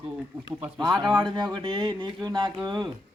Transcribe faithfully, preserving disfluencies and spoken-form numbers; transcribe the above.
ఉప్పు పసుపు. పాట పాడమే ఒకటి నీకు నాకు.